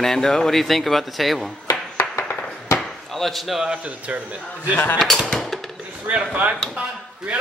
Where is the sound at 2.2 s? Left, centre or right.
Left.